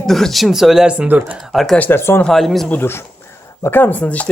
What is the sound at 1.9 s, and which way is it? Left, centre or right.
Speech, left.